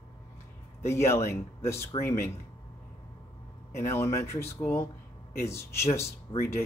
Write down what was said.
The yelling, the screaming in elementary school is just ridiculous.